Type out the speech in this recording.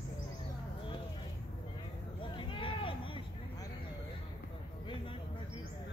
Walking there, 5 miles. Very nice, nice.